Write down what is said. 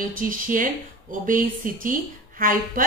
Nutrition, obesity, hyper.